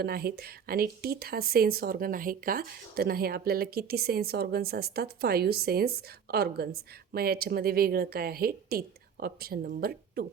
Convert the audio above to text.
आहेत आणि टीथ हा सेन्स ऑर्गन आहे का? तर नाही. आपल्याला किती सेन्स ऑर्गन्स असतात? Five sense organs. मग याच्यामध्ये वेगळं काय आहे? Teeth, option number 2.